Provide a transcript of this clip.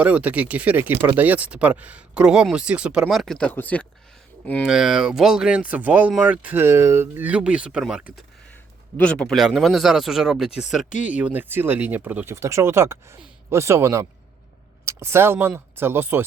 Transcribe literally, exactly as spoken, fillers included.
Створив такий кефір, який продається тепер кругом у всіх супермаркетах, у всіх м, е, Walgreens, Walmart, е, любий супермаркет. Дуже популярний. Вони зараз вже роблять і сирки, і у них ціла лінія продуктів. Так що отак, ось вона. Salmon, це лосось.